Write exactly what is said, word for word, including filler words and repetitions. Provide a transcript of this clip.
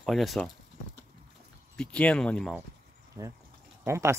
Olha só. Pequeno animal, né? Vamos passar.